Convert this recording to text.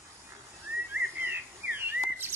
(no speech)